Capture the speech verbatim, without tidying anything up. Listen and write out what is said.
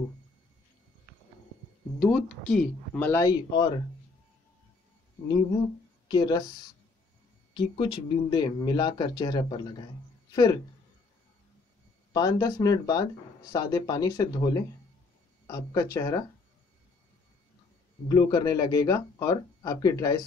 दूध की मलाई और नींबू के रस की कुछ बूंदें मिलाकर चेहरे पर लगाएं। फिर पाँच दस मिनट बाद सादे पानी से धो लें। आपका चेहरा ग्लो करने लगेगा और आपकी ड्राई।